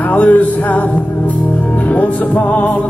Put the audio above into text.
How this happened once upon a